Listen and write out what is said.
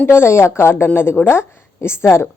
Antyodaya card అన్నది కూడా ఇస్తారు.